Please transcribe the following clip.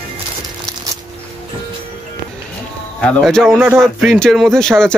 এটা ওনাটা হবে প্রিন্টের মধ্যে 4.5।